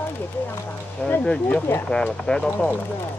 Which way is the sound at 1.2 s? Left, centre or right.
Centre.